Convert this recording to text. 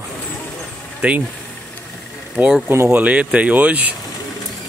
Tem porco no rolete aí hoje.